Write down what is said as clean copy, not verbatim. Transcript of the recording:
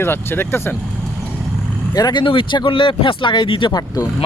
যাচ্ছে, দেখতেছেন? এরা কিন্তু ইচ্ছা করলে ফ্যাস লাগাই দিতে পারতো।